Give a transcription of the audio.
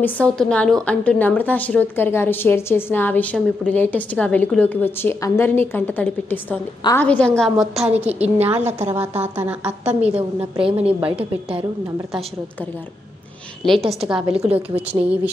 Miss అవుతున్నాను అంటూ నమ్రతా శిరోద్కర్ గారు షేర్ చేసిన ఆ విషయం ఇప్పుడు లేటెస్ట్గా వెలుగులోకి వచ్చి అందరినీ కంటతడి పెట్టిస్తోంది. ఆ విధంగా మొత్తానికి ఇన్నాళ్ల తర్వాత తన అత్త మీద ఉన్న ప్రేమని బయట పెట్టారు నమ్రతా శిరోద్కర్ గారు. లేటెస్ట్గా వెలుగులోకి వచ్చిన ఈ విషయం.